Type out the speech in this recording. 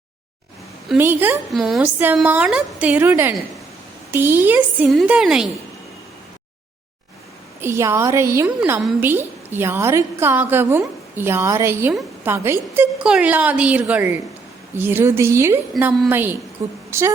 மிக மோசமான திருடன் தீய சிந்தனை. யாரையும் நம்பி யாருக்காகவும் யாரையும் பகைத்துக் கொள்ளாதீர்கள். இறுதியில் நம்மை குற்ற.